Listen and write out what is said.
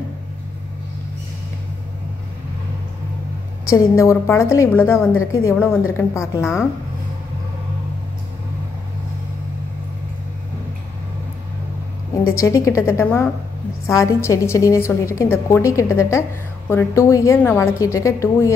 சரி, இந்த ஒரு பழத்தில் இவ்வளோ தான் வந்திருக்கு. இது எவ்வளோ வந்திருக்குன்னு பார்க்கலாம். இந்த செடி கிட்டத்தட்டமாக, சாரி செடி செடின்னே சொல்லியிருக்கேன், இந்த கொடி கிட்டத்தட்ட ஒரு 2 இயர் நான் வளர்த்திட்டு இருக்கேன். 2